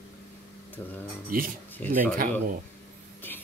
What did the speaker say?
咦，靚卡喎！